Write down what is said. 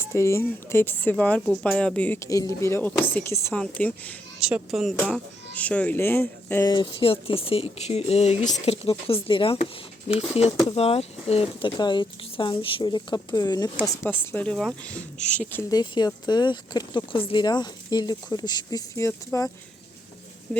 Göstereyim. Tepsi var. Bu baya büyük. 51'e 38 santim çapında. Şöyle fiyatı ise 149 lira bir fiyatı var. Bu da gayet güzelmiş. Şöyle kapı önü paspasları var. Şu şekilde fiyatı 49 lira 50 kuruş bir fiyatı var.